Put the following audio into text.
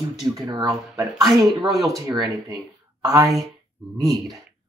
You Duke and Earl, but I ain't royalty or anything. I need